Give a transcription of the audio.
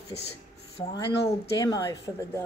This final demo for the day.